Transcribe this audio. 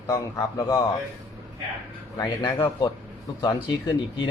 ต้องครับ แล้วก็ หลังจากนั้นก็กดลูกศรชี้ขึ้นอีกที